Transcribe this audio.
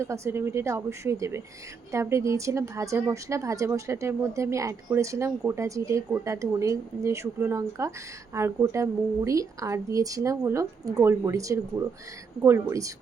কাসুরি মেথিটা অবশ্যই দেবে। তারপরে দিয়েছিলাম ভাজা মশলা। ভাজা মশলাটার মধ্যে আমি অ্যাড করেছিলাম গোটা জিরে, গোটা ধনে, শুকনো লঙ্কা আর গোটা মৌরি, আর দিয়েছিলাম হলো গোলমরিচের গুঁড়ো, গোলমরিচ।